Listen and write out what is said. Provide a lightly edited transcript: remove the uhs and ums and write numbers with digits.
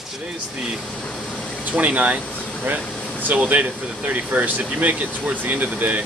Today's the 29th, right? So we'll date it for the 31st. If you make it towards the end of the day,